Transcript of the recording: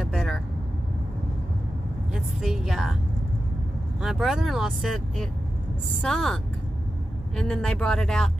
Better. It's the, my brother-in-law said it sunk, and then they brought it out.